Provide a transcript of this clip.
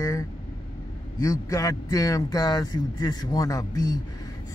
You goddamn guys who just wanna be